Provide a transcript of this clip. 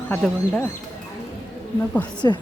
അതുകൊണ്ട് ഇന്ന് കുറച്ച്.